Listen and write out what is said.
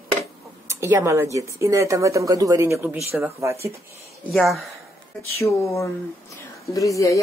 Я молодец. И на этом в этом году варенья клубничного хватит. Я хочу, друзья, я